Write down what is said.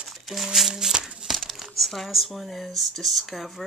And this last one is Discover.